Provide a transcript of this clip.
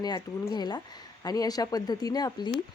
आटवून घ्यायला. आणि अशा पद्धतीने आपली.